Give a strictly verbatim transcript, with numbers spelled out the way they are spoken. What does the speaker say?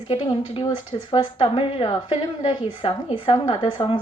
Getting introduced his first Tamil uh, film he sung. He sung other songs.